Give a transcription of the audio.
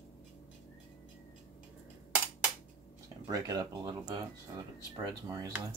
Just gonna break it up a little bit so that it spreads more easily.